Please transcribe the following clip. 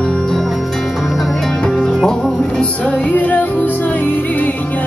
Oh, roseira, roseirinha.